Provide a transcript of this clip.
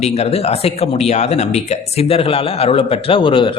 அப்படிங்கிறது அசைக்க முடியாத நம்பிக்கை. சித்தர்களால அருளப்பெற்ற ஒரு